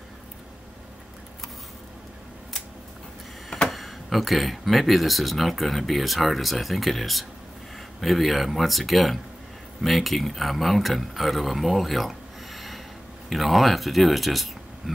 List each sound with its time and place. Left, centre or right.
3.6 s speech: centre